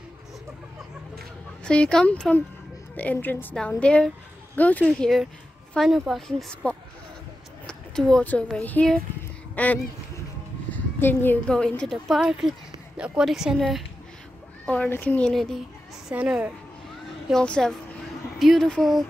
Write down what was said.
So you come from the entrance down there, go through here, find a parking spot towards over here, and then you go into the park, the aquatic center, or the community center. You also have beautiful